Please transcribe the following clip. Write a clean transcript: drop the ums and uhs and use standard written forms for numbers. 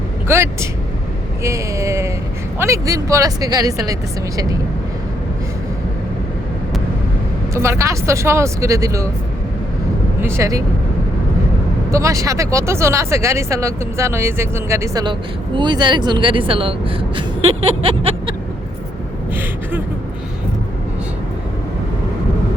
Good. অনেক দিন পর আজকে গাড়ি চালাইতেছে মিশারি। তোমার কাজ তো সহজ করে দিল মিশারি। তোমার সাথে কতজন আছে গাড়ি চালক তুমি জানো? এই যে একজন গাড়ি চালক, ওই যে আরেকজন গাড়ি চালক।